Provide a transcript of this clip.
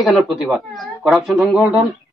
এখানের প্রতিবাদ। করাপশন সংগঠন